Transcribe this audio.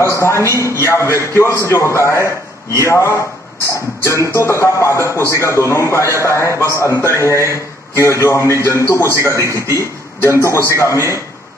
रसधानी या वैक्यूल्स जो होता है यह जंतु तथा पादप कोशिका दोनों में पाया जाता है। बस अंतर यह है कि जो हमने जंतु कोशिका देखी थी, जंतु कोशिका में